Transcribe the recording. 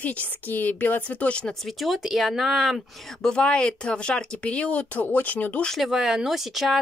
Специфически белоцветочно цветет, и она бывает в жаркий период очень удушливая, но сейчас